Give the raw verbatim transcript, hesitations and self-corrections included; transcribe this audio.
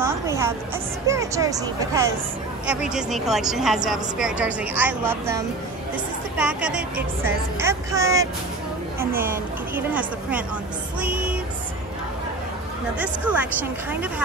We have a spirit jersey because every Disney collection has to have a spirit jersey. I love them. This is the back of it. It says Epcot, and then it even has the print on the sleeves. Now this collection kind of has